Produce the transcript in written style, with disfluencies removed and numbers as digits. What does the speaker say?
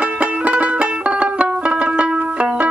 (no speech)